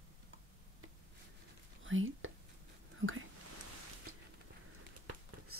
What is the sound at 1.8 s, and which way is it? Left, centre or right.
Whispering, right.